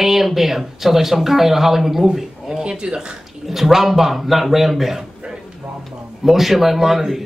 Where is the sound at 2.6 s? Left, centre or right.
Right.